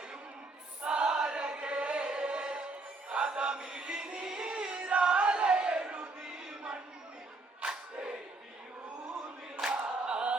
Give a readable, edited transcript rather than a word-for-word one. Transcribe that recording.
താരകേ കഥമിഴി നീരാലെ എഴുതി മണ്ണിൽ ദേവിയൂർമിള.